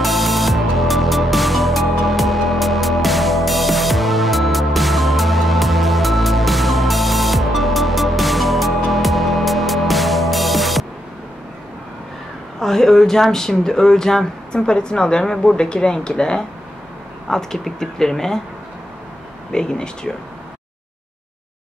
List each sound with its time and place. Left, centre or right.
0.0 s music: centre
12.5 s speech: centre
19.5 s speech: centre